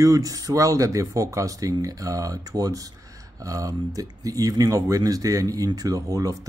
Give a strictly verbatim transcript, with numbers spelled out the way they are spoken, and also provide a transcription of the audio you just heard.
Huge swell that they're forecasting uh, towards um, the, the evening of Wednesday and into the whole of